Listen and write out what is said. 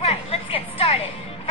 Right, let's get started.